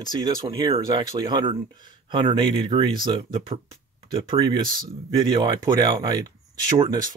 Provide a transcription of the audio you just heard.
And see, this one here is actually 180 degrees. The previous video I put out, I had shortened this.